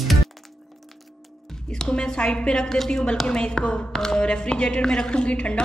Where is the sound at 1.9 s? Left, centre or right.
Left.